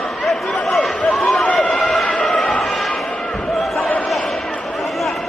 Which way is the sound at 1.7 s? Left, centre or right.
Centre.